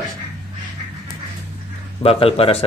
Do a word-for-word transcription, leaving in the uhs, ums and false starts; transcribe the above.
Bakal para sa